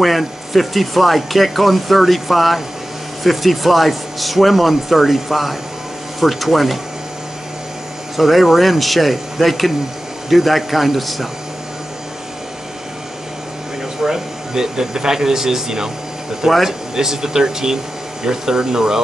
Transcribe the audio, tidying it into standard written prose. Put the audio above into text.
Went 50 fly kick on 35, 50 fly swim on 35 for 20. So they were in shape. They can do that kind of stuff. Anything else, Brad? The fact that this is, you know, the What? This is the 13th, you're third in a row.